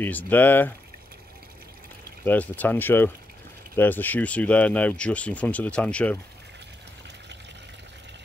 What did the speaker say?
Is there. There's the Tancho. There's the Shusu there now, just in front of the Tancho.